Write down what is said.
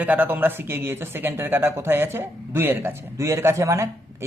কাটা তোমরা শিখে গিয়েছো। সেকেন্ডের কাটা কোথায় আছে? দুইয়ের কাছে। দুইয়ের কাছে মানে।